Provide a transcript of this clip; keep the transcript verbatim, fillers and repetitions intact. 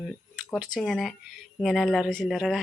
കുറച്ചിങ്ങനെ ഇങ്ങനെ അല്ലറ ചില്ലറ.